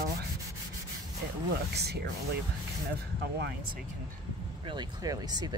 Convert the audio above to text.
It looks here. We'll leave kind of a line so you can really clearly see the